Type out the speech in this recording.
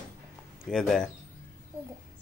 எதை? இது.